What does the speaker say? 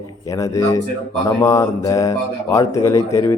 எனது மனமார்ந்த வாழ்த்துக்களை தெரிவித்து.